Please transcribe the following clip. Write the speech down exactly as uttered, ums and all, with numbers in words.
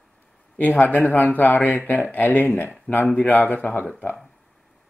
ඒ හදන සංසාරයට ඇලෙන නන්දි රාග සහගතා.